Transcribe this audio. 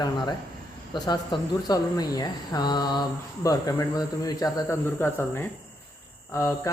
लागणार आहे. तसं आज तंदूर चालू नाही आहे. बरं, कमेंटमध्ये तुम्ही विचारता तंदूर का चालू नाही का?